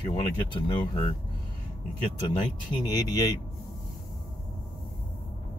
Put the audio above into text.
If you want to get to know her, you get the 1988.